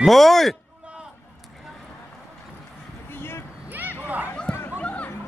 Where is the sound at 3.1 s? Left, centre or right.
Left.